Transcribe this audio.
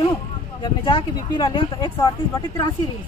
हूँ। जब मैं जाके बीपी ला ले तो 138/83 रही।